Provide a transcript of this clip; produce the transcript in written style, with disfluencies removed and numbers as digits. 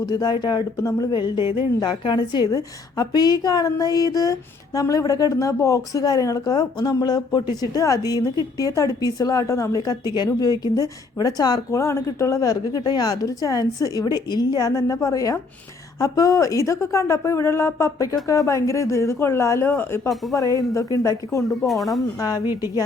പുതിയതായിട്ട് അടുപ്പ് നമ്മൾ വെൽഡ് ചെയ്ത് ഉണ്ടാക്കുകയാണ് ചെയ്ത്. അപ്പോൾ ഈ കാണുന്ന ഇത് നമ്മളിവിടെ കിടന്ന ബോക്സ് കാര്യങ്ങളൊക്കെ നമ്മൾ പൊട്ടിച്ചിട്ട് അതിൽ നിന്ന് കിട്ടിയ തടിപ്പീസുകളാട്ടോ നമ്മൾ കത്തിക്കാൻ ഉപയോഗിക്കുന്നത്. ഇവിടെ ചാർക്കോളാണ് കിട്ടുള്ള, വിറക് കിട്ടാൻ യാതൊരു ചാൻസ് ഇവിടെ ഇല്ല എന്ന് തന്നെ പറയാം. അപ്പോൾ ഇതൊക്കെ കണ്ടപ്പോൾ ഇവിടെയുള്ള പപ്പയ്ക്കൊക്കെ ഭയങ്കര ഇത് കൊള്ളാലോ, പപ്പ പറയാ ഇതൊക്കെ ഉണ്ടാക്കി കൊണ്ടുപോകണം വീട്ടിലേക്ക്.